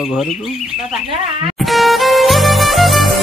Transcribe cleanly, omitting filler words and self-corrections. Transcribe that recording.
ଘରକୁ।